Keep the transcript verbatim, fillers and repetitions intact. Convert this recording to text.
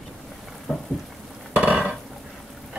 (no speech)